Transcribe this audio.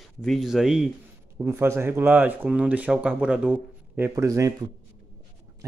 Vídeos aí, como faz a regulagem, como não deixar o carburador, por exemplo,